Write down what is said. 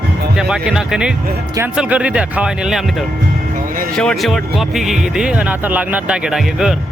त्या बाकी नाकाने कॅन्सल कर त्या खावाय नेलं नाही आम्ही तर. शेवट शेवट कॉफी घे घेती आणि आता लागणार डागे डागे घर.